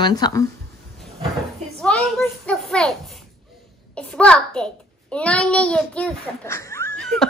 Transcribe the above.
Doing something? Wrong with the fence? It's locked, and I need to do something.